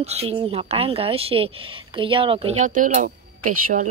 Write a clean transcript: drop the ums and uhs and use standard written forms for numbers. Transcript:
Xin nó cá ngỡ xì cứ giao rồi cứ giao tứ là bị sửa.